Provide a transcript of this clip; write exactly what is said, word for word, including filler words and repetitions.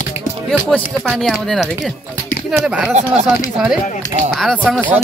यो कोसीको पानी आउँदैन अरे कि, किनभने भारतसँग सन्धि छ अरे, भारतसँग।